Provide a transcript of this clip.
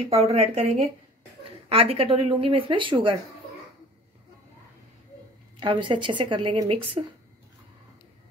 Powder add करेंगे। आधी कटोरी लूंगी मैं इसमें शुगर। अब इसे अच्छे से कर लेंगे मिक्स।